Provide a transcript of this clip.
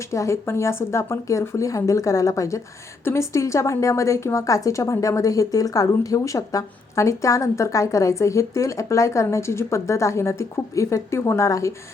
गोष्टी आहेत, पण यासुद्धा आपण केअरफुली हँडल करायला पाहिजेत. तुम्ही स्टीलच्या भांड्यामध्ये किंवा काचेच्या भांड्यामध्ये हे तेल काढून ठेवू शकता. आणि त्यानंतर काय करायचं, हे तेल अप्लाय करण्याची जी पद्धत आहे ना ती खूप इफेक्टिव्ह होणार आहे.